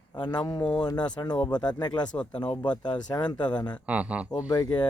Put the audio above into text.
ನಮ್ಮ ಇನ್ನ ಸಣ್ಣ ಒಬ್ಬ 10ನೇ ಕ್ಲಾಸ್ ಓದ್ತಾನ, ಒಬ್ಬ ಸೆವೆಂತ್ ಅದಾನ. ಹಾಂ ಹಾಂ ಒಬ್ಬಗೆ.